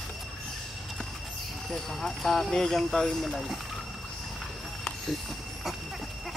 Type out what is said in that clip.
គេសហការគ្នាយ៉ាងទៅមានអី។